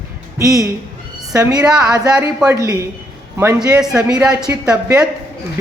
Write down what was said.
E, Sameera आजारी पडली म्हणजे समीराची तब्येत.